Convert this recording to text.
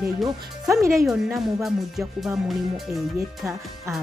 Yo famire yonna muba mujja kuba mulimu eyetta.